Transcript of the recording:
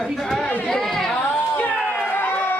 Yeah!